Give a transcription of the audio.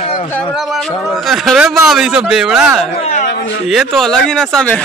अरे बाप, ये सब बेवड़ा, ये तो अलग ही नशा में।